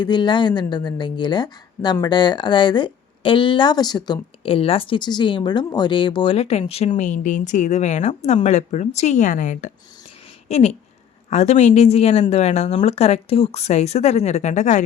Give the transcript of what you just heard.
ചെയ്തില്ല എന്നുണ്ടെന്നുണ്ടെങ്കിൽ നമ്മുടെ, അതായത് എല്ലാ വശത്തും എല്ലാ സ്റ്റിച്ച് ചെയ്യുമ്പോഴും ഒരേപോലെ ടെൻഷൻ മെയിൻറ്റെയിൻ ചെയ്ത് വേണം നമ്മളെപ്പോഴും ചെയ്യാനായിട്ട്. ഇനി അത് മെയിൻറ്റെയിൻ ചെയ്യാൻ എന്ത് വേണം? നമ്മൾ correct hook size തിരഞ്ഞെടുക്കേണ്ട കാര്യം.